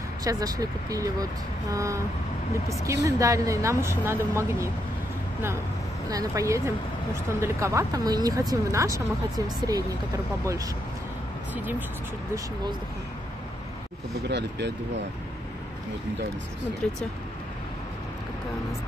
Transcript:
Сейчас зашли, купили вот лепестки миндальные. Нам еще надо в Магнит. Наверное, поедем, потому что он далековато. Мы не хотим в наш, а мы хотим в средний, который побольше. Сидим сейчас, чуть дышим воздухом. Обыграли 5-2. Вот недавно совсем. Смотрите, какая у нас.